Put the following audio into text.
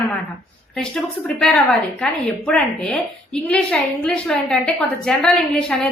అనమాట. Text books prepare అవ్వాలి, కానీ ఎప్పుడంటే ఇంగ్లీష్లో ఏంటంటే కొంత జనరల్ ఇంగ్లీష్ అనేది.